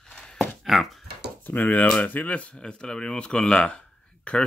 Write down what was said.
Ah, se me olvidaba decirles, esta la abrimos con la.